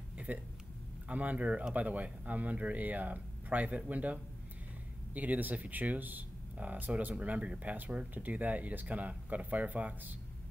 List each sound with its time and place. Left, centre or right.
0.3 s speech: right